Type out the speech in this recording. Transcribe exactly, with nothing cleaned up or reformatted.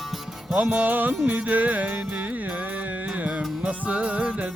Aman nidelim nasıl.